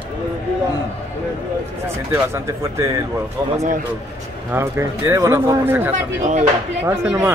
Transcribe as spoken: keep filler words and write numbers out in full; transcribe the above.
Mm. Se siente bastante fuerte el borojó más que todo. Ah, ok. Tiene borojó por si acaso, amigo. Pase nomás.